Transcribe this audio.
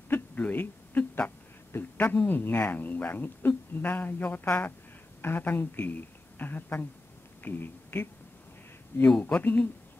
Tích lũy, tích tập từ trăm ngàn vạn ức na do tha, A tăng kỳ, A tăng kỳ kiếp. Dù có tính.